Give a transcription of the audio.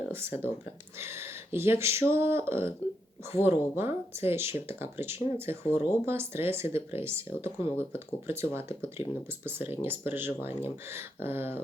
Все добре. Якщо хвороба, це ще така причина, це хвороба, стрес і депресія. У такому випадку працювати потрібно безпосередньо з переживанням.